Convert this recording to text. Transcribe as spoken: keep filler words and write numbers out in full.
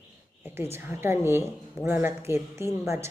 একটি ঝাঁটা নিয়ে ভোলানাথকে তিনবার।